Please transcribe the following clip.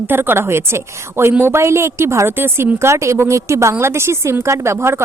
উদ্ধার করা হয়েছে। ওই মোবাইলে একটি ভারতীয় সিম কার্ড এবং একটি বাংলাদেশি সিম কার্ড ব্যবহার।